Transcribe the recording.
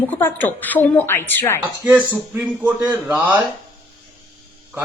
মুখপাত্র সৌম্য আইচ রায়। আজকে সুপ্রিম কোর্টের রায়।